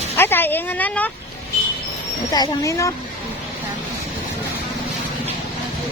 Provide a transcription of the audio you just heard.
ไอ้จ่ายเองอันนั้นเนาะ จ่ายทางนี้เนาะ